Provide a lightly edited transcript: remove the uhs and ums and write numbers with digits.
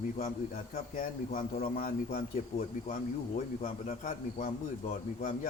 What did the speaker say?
มีความอึดอัดคับแค้น มีความทรมาน มีความเจ็บปวด มีความหิวโหย มีความปนคาตมีความมืดบอด มีความย